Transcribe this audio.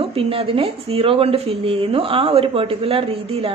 പിന്നെ അതിനെ സീറോ കൊണ്ട് ഫില്ല് ചെയ്യുന്നു. ആ ഒരു പെർട്ടിക്കുലർ രീതിയിലാണ്.